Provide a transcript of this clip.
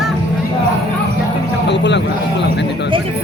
Ako po lang, ako po lang.